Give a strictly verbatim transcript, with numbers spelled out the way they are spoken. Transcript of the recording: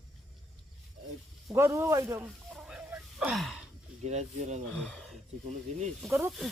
গরু ওইরকম। গ্রাজুয়াল যে কোনো জিনিস। গরু।